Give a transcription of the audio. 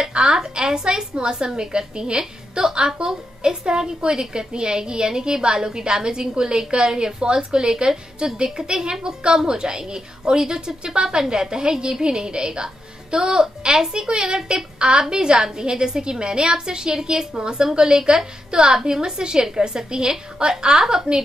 आप ऐसा इस मौसम में करती हैं तो आपको इस तरह की कोई दिक्कत नहीं आएगी, यानी कि बालों की डैमेजिंग को लेकर, हेयर फॉल्स को लेकर जो दिक्कतें हैं वो कम हो जाएंगी और ये जो चिपचिपापन रहता है ये भी नहीं रहेगा। तो ऐसी कोई अगर टिप आप भी जानती हैं, जैसे कि मैंने आपसे शेयर की इस मौसम को लेकर, तो आप भी मुझसे शेयर कर सकती हैं और आप अपनी।